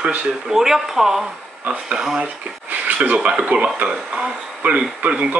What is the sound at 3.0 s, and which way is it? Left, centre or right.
Speech, right.